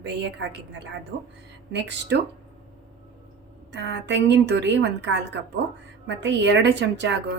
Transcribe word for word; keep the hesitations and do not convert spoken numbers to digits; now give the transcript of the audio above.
ಬೇಯಕ್ಕೆ ಹಾಕಿದ್ನಲ್ಲ ಅದು. ನೆಕ್ಸ್ಟು ತೆಂಗಿನ ತುರಿ ಒಂದು ಕಾಲು ಕಪ್ಪು ಮತ್ತು ಎರಡು ಚಮಚ ಆಗೋ.